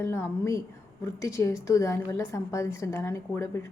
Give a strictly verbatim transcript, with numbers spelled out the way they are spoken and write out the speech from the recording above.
అమ్మి వృత్తి చేస్తూ దానివల్ల సంపాదించిన ధనాన్ని కూడబెట్టు.